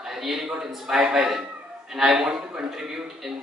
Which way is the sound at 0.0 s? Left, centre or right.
Centre.